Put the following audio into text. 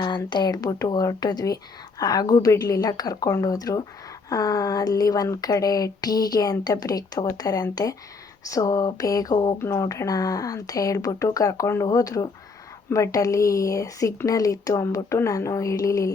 ಅಂತ ಹೇಳ್ಬಿಟ್ಟು ಹೊರಟಿದ್ವಿ. ಹಾಗೂ ಬಿಡಲಿಲ್ಲ, ಕರ್ಕೊಂಡೋದರು. ಅಲ್ಲಿ ಒಂದು ಕಡೆ ಟೀಗೆ ಅಂತ ಬ್ರೇಕ್ ತಗೋತಾರಂತೆ. ಸೊ ಬೇಗ ಹೋಗಿ ನೋಡೋಣ ಅಂತ ಹೇಳ್ಬಿಟ್ಟು ಕರ್ಕೊಂಡು ಹೋದರು. ಬಟ್ ಅಲ್ಲಿ ಸಿಗ್ನಲ್ ಇತ್ತು ಅಂದ್ಬಿಟ್ಟು ನಾನು ಇಳೀಲಿಲ್ಲ.